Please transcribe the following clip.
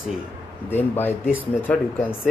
Then by this method you can say.